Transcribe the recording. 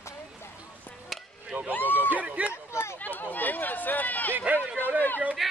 Go, go, go, go, go, go, go, go, go, go, go. Stay with it, Seth. There you go, there you go.